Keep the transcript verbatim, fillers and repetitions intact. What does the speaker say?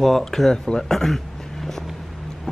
Walk carefully.